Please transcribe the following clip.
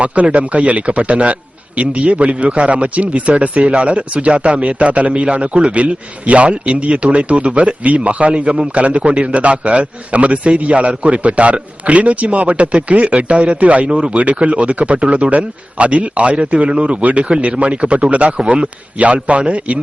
மக்களிடம் கையளிக்கப்பட்டன. இந்திய வெளிவிவகார அமைச்சின் விசேட செயலாளர் சுஜாதா மேத்தா தலைமையிலான குழுவில் யாழ் இந்திய துணை தூதுவர் வி மகாலிங்கமும் கலந்து கொண்டிருந்ததாக எமது செய்தியாளர் குறிப்பிட்டார். கிளிநொச்சி மாவட்டத்துக்கு 8500 வீடுகள் ஒதுக்கப்பட்டுள்ளதுடன் அதில் 1700 வீடுகள் நிர்மாணிக்கப்பட்டுள்ளதாகவும் யாழ்ப்பாண